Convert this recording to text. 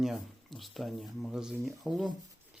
Останнє в магазині Алло.